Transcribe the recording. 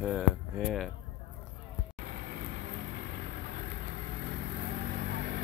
Yeah.